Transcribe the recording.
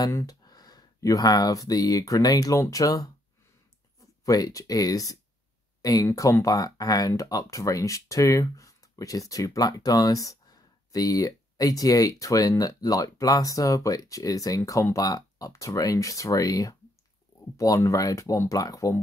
And you have the grenade launcher, which is in combat and up to range 2, which is 2 black dice. The AT8 twin light blaster, which is in combat up to range 3, 1 red, 1 black, 1